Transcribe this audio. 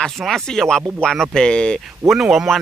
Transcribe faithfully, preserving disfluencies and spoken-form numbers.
Asoase yɛ w'aboboa no pɛɛ, wo ne wɔn.